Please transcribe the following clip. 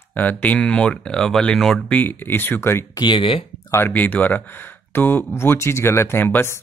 3 मोर वाले नोट भी इश्यू किए गए आरबीआई द्वारा। तो वो चीज़ गलत है। बस।